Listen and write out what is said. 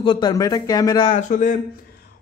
করতে পারবেন। এটা ক্যামেরা আসলে।